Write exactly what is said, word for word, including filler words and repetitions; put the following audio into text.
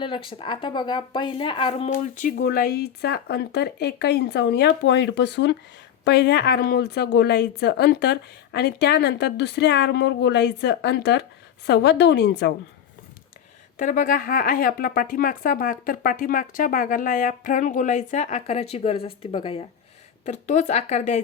लक्षात. आता बघा, पहिल्या आर्मोलची गोलाईचा अंतर एका इंचाहून, या पॉईंटपासून पहिल्या आर्मोलचा गोलाईचं अंतर आणि त्यानंतर दुसऱ्या आर्मोल गोलाईचं अंतर सव्वा दोन इंचाहून. तर बघा, हा आहे आपला पाठीमागचा भाग. तर पाठीमागच्या भागाला या फ्रंट गोलाईचा आकाराची गरज असते बघा या, तर तोच आकार द्यायचा.